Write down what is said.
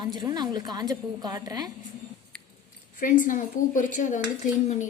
காஞ்சிரும். நான் உங்களுக்கு காஞ்ச பூ காட்டுறேன். ஃப்ரெண்ட்ஸ், நம்ம பூ பறித்து அதை வந்து க்ளீன் பண்ணி.